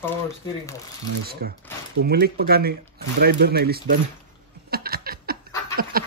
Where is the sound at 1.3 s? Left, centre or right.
Right.